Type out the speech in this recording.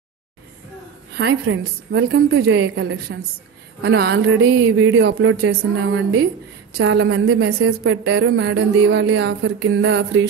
Hi friends, welcome to Joya Collections. మనం already ఈ video upload చేస్తున్నామండి. చాలామంది మెసేజ్ పెట్టారు, మేడం దీవాళీ ఆఫర్ కింద ఫ్రీ.